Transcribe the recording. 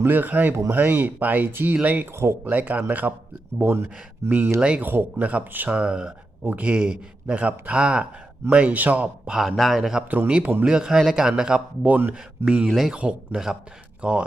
เลือกให้ผมให้ไปที่เลข6และกันนะครับ บนมีเลข6นะครับชาโอเคนะครับ ถ้าไม่ชอบผ่านได้นะครับ ตรงนี้ผมเลือกให้แล้วกันนะครับ บนมีเลข6นะครับ ก็